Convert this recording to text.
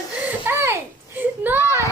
8, 9.